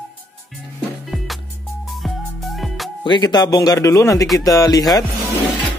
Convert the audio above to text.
Oke, kita bongkar dulu, nanti kita lihat.